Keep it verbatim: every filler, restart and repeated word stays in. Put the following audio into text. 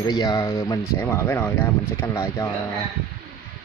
Bây giờ mình sẽ mở cái nồi ra, mình sẽ canh lại cho.